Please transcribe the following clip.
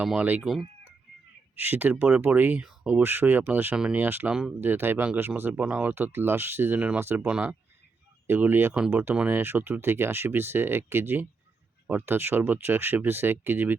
আসসালামু আলাইকুম। শীতের পরে পরেই অবশ্যই আপনাদের সামনে নিয়ে আসলাম যে থাই পাঙ্গাস মাছের পোনা, অর্থাৎ লাস্ট সিজনের মাছের পোনা। এগুলি এখন বর্তমানে 70 থেকে 80 পিসে 1 কেজি, অর্থাৎ সর্বোচ্চ 100 পিসে 1 কেজি।